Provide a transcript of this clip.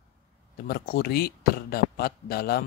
Merkuri terdapat dalam